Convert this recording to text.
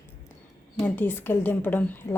నేను తీసుకెళ్ళి దింపడం. ఇలా.